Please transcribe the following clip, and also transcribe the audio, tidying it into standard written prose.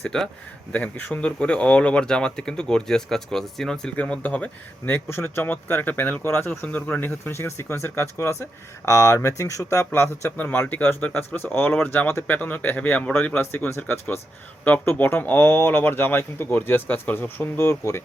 এটা দেখেন কি সুন্দর করে অল ওভার জামাতে কিন্তু গর্জিয়াস কাজ করা আছে। চিনন সিল্কের মধ্যে হবে। নেক পোর্শনের চমৎকার একটা প্যানেল করা আছে, খুব সুন্দর করে নিখুঁত ফিনিশিং এর সিকোয়েন্সের কাজ করা আছে। আর ম্যাচিং সুতা প্লাস হচ্ছে আপনার মাল্টি কালার সুতার কাজ করা আছে। অল ওভার জামাতে প্যাটার্ন একটা heavy embroidery plus সিকোয়েন্সের কাজ করা আছে। Top to bottom all over জামায় কিন্তু গর্জিয়াস কাজ করা আছে খুব সুন্দর করে।